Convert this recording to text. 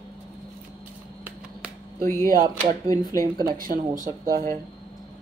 तो ये आपका twin flame connection हो सकता है।